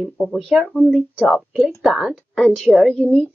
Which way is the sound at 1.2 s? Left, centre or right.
Centre.